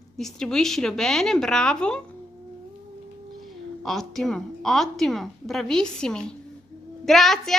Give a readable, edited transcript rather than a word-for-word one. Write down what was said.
Distribuiscilo bene, bravo. Ottimo, ottimo, bravissimi. Grazie.